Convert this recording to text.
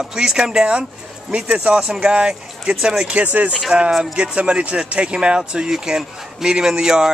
Please come down, meet this awesome guy, get some of the kisses, get somebody to take him out so you can meet him in the yard.